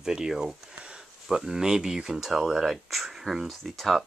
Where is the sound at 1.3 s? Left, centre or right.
Centre.